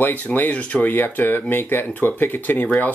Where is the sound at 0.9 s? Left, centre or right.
Left.